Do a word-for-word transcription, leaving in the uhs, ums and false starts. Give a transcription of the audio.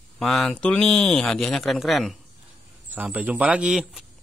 Mantul nih, hadiahnya keren-keren. Sampai jumpa lagi.